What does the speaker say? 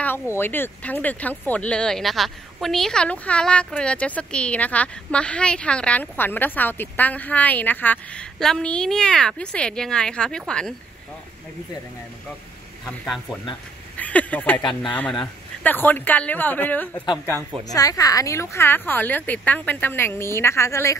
โอ้โหดึกทั้งดึกทั้งฝนเลยนะคะ วันนี้ค่ะลูกค้าลากเรือเจ็ตสกีนะคะ มาให้ทางร้านขวัญมอเตอร์ซาวติดตั้งให้นะคะลำนี้เนี่ยพิเศษยังไงคะพี่ขวัญ ก็ไม่พิเศษยังไงมันก็ทำกลางฝนนะ ก็ไฟกันน้ำอะนะ แต่คนกันหรือเปล่าไม่รู้ ทำกลางฝนนะ ใช่ค่ะ อันนี้ลูกค้าขอเลือกติดตั้งเป็นตำแหน่งนี้นะคะ ก็เลย